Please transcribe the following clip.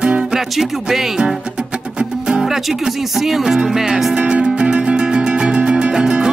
Pratique o bem. Pratique os ensinos do Mestre.